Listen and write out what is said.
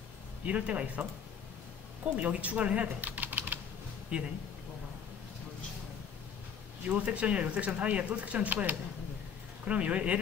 이럴 때가 있어. 꼭 여기 추가를 해야 돼. 이해되니? 뭐가? 뭘 추가해? 요 섹션이랑 요 섹션 사이에 또 섹션 추가해야 돼. 그럼 얘를.